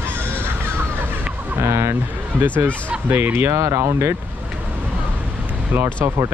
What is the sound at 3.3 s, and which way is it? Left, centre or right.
Speech, right.